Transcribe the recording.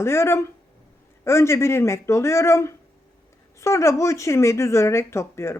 Alıyorum. Önce bir ilmek doluyorum. Sonra bu 3 ilmeği düz örerek topluyorum.